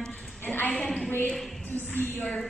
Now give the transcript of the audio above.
And I can't wait to see your